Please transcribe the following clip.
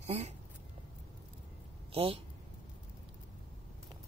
Huh? Eh?